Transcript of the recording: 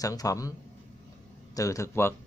Sản phẩm từ thực vật.